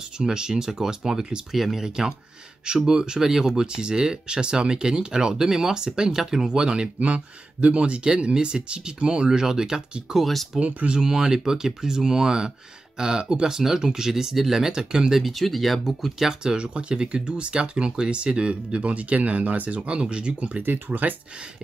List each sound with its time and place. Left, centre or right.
0.2 s speech: centre
1.9 s speech: centre
10.1 s speech: centre
10.6 s speech: right
11.0 s speech: centre
15.2 s speech: centre
16.2 s speech: centre; by 19.8 s right
19.8 s speech: right
20.6 s speech: right